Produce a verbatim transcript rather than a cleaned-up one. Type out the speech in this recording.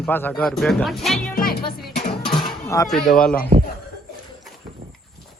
પાછા ઘર ભેગા. આપી દો, હાલો.